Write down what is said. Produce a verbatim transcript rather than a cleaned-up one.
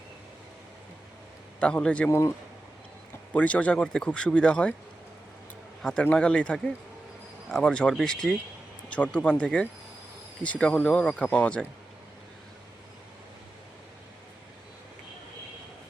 তাহলে যেমন পরিচর্যা করতে খুব সুবিধা হয়, হাতের নাগালেই থাকে, আবার ঝড় বৃষ্টি ঝড় তুফান থেকে কিছুটা হলেও রক্ষা পাওয়া যায়।